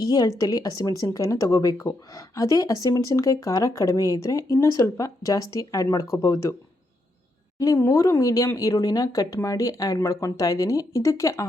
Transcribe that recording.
ಈ ಅಳತೆಲಿ ಹಸಿಮೆಣಸಿನ್ಕಾಯಿನ ತಗೋಬೇಕು. ಅದೇ ಹಸಿಮೆಣಸಿನ್ಕಾಯಿ ಖಾರ ಕಡಿಮೆ ಇದ್ದರೆ ಇನ್ನೂ ಸ್ವಲ್ಪ ಜಾಸ್ತಿ ಆ್ಯಡ್ ಮಾಡ್ಕೋಬೋದು. ಇಲ್ಲಿ 3 ಮೀಡಿಯಮ್ ಈರುಳ್ಳಿನ ಕಟ್ ಮಾಡಿ ಆ್ಯಡ್ ಮಾಡ್ಕೊತಾ ಇದ್ದೀನಿ. ಇದಕ್ಕೆ.